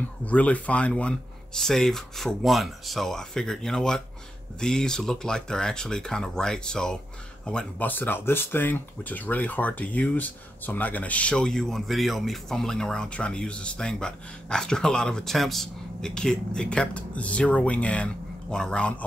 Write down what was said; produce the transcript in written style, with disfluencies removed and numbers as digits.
Really find one, save for one. So I figured, you know what? These look like they're actually kind of right. So I went and busted out this thing, which is really hard to use. So I'm not going to show you on video me fumbling around trying to use this thing. But after a lot of attempts, it kept zeroing in on around a